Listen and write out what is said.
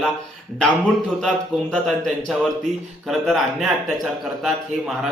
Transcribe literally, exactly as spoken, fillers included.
डांबून ठेवतात, कोंबतात आणि त्यांच्यावरती खरं तर अन्याय अत्याचार करतात. हे महाराष्ट्र.